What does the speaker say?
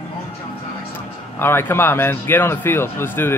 All right, come on, man. Get on the field. Let's do this.